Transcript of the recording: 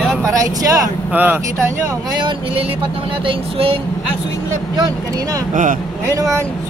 Ngayon, pa-right siya. Kita nyo. Ngayon, ililipat naman natin yung swing. Swing left yon kanina. Ngayon naman,